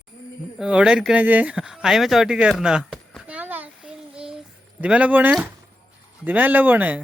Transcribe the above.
എവിടെ ഇരിക്കണേ? അയിമ ചോട്ടി കയറണ്ട. ഇതിമേലെ പോണേ, ഇതിമേല പോണേ.